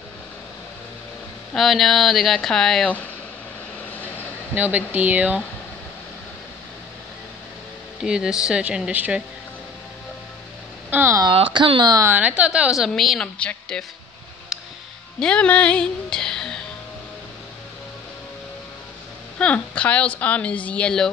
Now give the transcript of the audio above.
Oh no, they got Kyle. No big deal. Do the search and destroy. Oh, come on. I thought that was a main objective. Never mind. Huh, Kyle's arm is yellow.